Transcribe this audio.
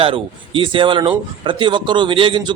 ఈ సేవలను ప్రతి ఒక్కరూ వినియోగించు.